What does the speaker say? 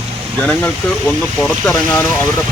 ജനങ്ങൾക്ക് ഒന്ന് പുറത്തിറങ്ങാനോ അവരുടെ.